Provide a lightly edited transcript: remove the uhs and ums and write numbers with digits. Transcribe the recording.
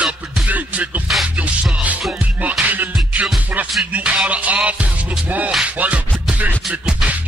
Out the gate, nigga, fuck your side. Call me my enemy killer when I see you eye to eye. First the bomb, right out the gate, nigga, fuck.